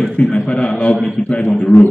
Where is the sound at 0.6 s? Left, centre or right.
Left.